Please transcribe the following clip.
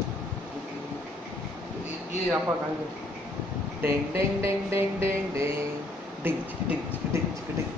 இரு அப்பா காமிக்கிறேன். டெங் டெங் டெங் டெங் டெங் டெங் டிங் டிங் டிங் டிங்.